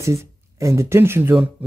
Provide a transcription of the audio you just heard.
In the tension zone.